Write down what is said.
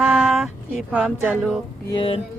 ที่พร้อมจะลุกยืน